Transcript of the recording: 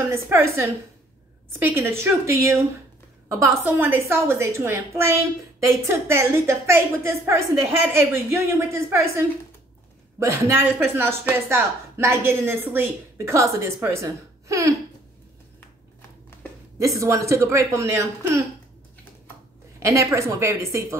This person speaking the truth to you about someone they saw was a twin flame. They took that leap of faith with this person. They had a reunion with this person. But now this person all stressed out, not getting in sleep because of this person. This is one that took a break from them. And that person was very deceitful.